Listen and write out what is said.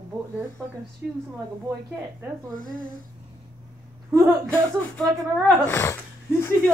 Boy, that fucking shoe smell like a boy cat. That's what it is. Look, that's what's fucking her up. She